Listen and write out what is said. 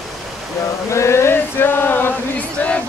Явися, Христе.